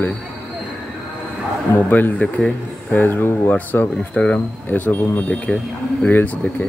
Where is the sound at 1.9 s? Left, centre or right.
Left.